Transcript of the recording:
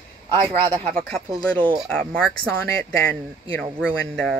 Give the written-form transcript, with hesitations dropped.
I'd rather have a couple little marks on it than, you know, ruin the